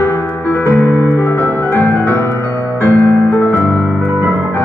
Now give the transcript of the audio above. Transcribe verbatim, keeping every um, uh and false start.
(no speech)